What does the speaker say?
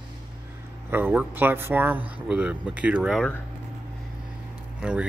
A work platform with a Makita router. Over